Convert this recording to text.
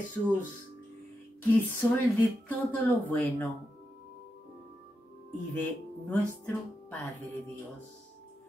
Jesús, crisol de todo lo bueno y de nuestro Padre Dios.